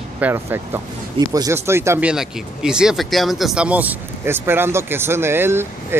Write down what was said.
Perfecto. Y pues yo estoy también aquí. Y sí, efectivamente estamos esperando que suene el